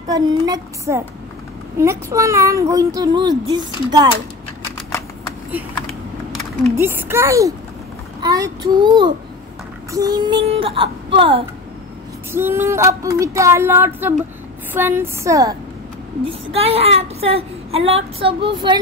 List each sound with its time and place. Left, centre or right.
0.1 s speech: centre
6.8 s a woman's voice: centre
12.3 s speech: centre
16.3 s a woman's voice: right